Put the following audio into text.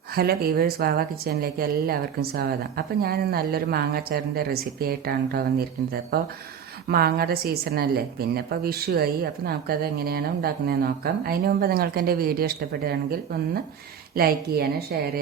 Hello viewers, വാവ കിച്ചണിലേക്ക് എല്ലാവർക്കും സ്വാഗതം. അപ്പോൾ ഞാൻ നല്ലൊരു മാങ്ങാച്ചാറിന്റെ റെസിപ്പി ആയിട്ടാണ് കേട്ടോ വന്നിരിക്കുന്നത്. അപ്പോൾ മാങ്ങയുടെ സീസണല്ലേ, പിന്നെ ഇപ്പോൾ വിഷുവായി. അപ്പോൾ നമുക്കത് എങ്ങനെയാണ് ഉണ്ടാക്കുന്നത് നോക്കാം. അതിന് മുമ്പ് നിങ്ങൾക്ക് എന്റെ വീഡിയോ ഇഷ്ടപ്പെടുകയാണെങ്കിൽ ഒന്ന് ലൈക്ക് ചെയ്യാനും ഷെയർ.